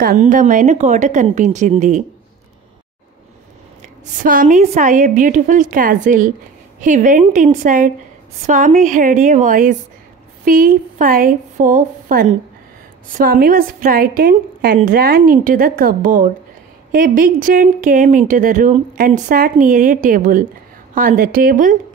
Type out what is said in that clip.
అందమైన కోట కనిపించింది. Swami saw a beautiful castle. He went inside. Swami heard a voice, "Fee, fi, fo, fun." Swami was frightened and ran into the cupboard. A big giant came into the room and sat near a table. On the table,